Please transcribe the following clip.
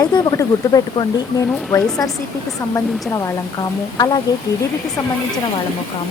అయితే ఒకటి గుర్తుపెట్టుకోండి, నేను వైఎస్ఆర్సీపీకి సంబంధించిన వాళ్ళం కాము, అలాగే టీడీపీకి సంబంధించిన వాళ్ళము కాము.